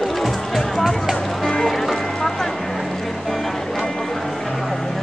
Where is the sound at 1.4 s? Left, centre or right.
Centre.